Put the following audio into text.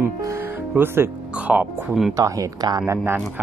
รู้สึกขอบคุณต่อเหตุการณ์นั้นๆครับ